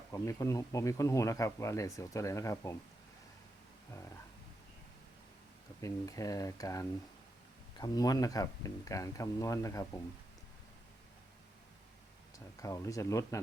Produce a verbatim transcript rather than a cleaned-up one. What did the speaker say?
ผมมีคนบ่มีคนหูนะครับ ว่าเลขเสียวตัวใดนะครับผม อ่า ก็เป็นแค่การ คำนวณนะครับ เป็นการคำนวณนะครับผม จะเข้าหรือจะลดนั่น